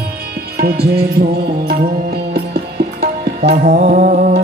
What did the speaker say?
तुझे ढूंढूं कहाँ।